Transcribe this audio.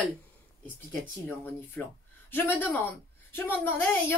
Expliqua-t-il en reniflant. Je m'en demandais, y